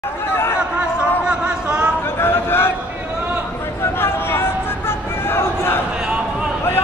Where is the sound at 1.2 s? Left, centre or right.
Centre.